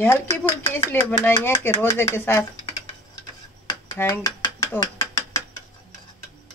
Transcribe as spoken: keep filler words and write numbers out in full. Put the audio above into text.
हल्की फुल्की इसलिए बनाई है कि रोज़े के साथ खाएंगे तो।